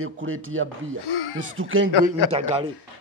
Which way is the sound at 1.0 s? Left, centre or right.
Left.